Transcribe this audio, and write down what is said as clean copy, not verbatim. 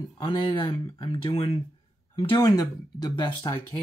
On it, I'm doing the best I can.